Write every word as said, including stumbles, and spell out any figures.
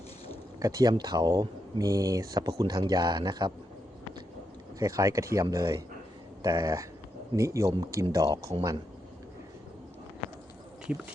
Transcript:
กระเทียมเถามีสรรพคุณทางยานะครับ คล้ายๆกระเทียมเลย แต่ นิยมกินดอกของมัน ที่